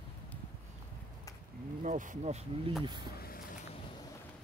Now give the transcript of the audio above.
Nuff, nuff leaf.